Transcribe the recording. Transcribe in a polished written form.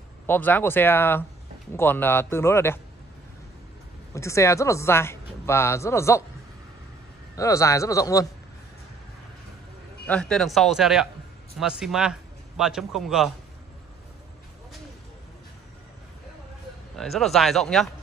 Form dáng của xe cũng còn tương đối là đẹp. Một chiếc xe rất là dài và rất là rộng. Rất là dài, rất là rộng luôn. Đây, tên đằng sau xe đây ạ. Maxima 3.0G. Đấy, rất là dài rộng nhá.